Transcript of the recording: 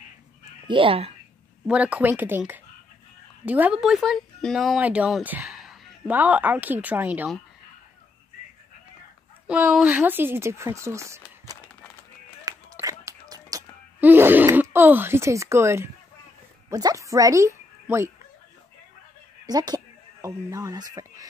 Yeah. What a coinkydink. Do you have a boyfriend? No, I don't. Well, I'll keep trying though. Well, let's eat the pretzels. Oh, these taste good. Was that Freddy? Wait. Is that Oh no, that's Freddy.